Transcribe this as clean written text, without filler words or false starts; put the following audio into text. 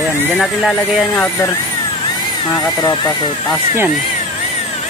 Ayan, dyan natin lalagay yan yung outdoor mga katropa. So taas niyan.